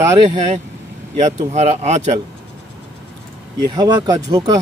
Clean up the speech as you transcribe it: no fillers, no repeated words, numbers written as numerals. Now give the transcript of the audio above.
किनारे हैं या तुम्हारा आंचल, ये हवा का झोंका।